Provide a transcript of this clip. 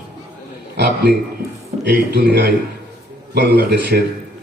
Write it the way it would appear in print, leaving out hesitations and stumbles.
আপনি এই দুনিয়ায় বাংলাদেশের।